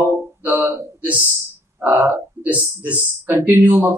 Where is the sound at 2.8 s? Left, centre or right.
Centre.